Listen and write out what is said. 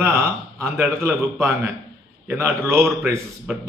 தான் அந்த இடத்துல விற்பாங்க, ஏன்னா at lower prices. But